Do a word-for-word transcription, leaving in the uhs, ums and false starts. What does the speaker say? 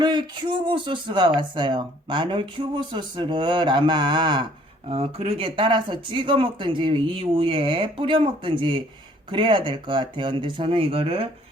마늘 큐브 소스가 왔어요. 마늘 큐브 소스를 아마 어, 그릇에 따라서 찍어 먹든지 이 위에 뿌려 먹든지 그래야 될 것 같아요. 근데 저는 이거를